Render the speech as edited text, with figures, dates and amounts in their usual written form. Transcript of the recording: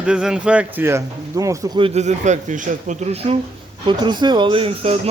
Дезінфекція. Думав, сухою дезінфекцією зараз потрушу. Потрусив, але він все одно.